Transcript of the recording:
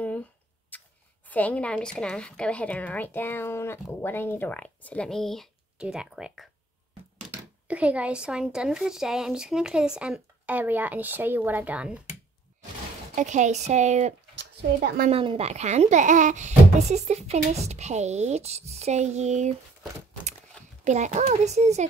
thing. Now I'm just gonna go ahead and write down what I need to write. So let me do that quick. Okay guys, so I'm done for today. I'm just gonna clear this area and show you what I've done. Okay, so sorry about my mum in the background, but this is the finished page. So you be like, oh, this is a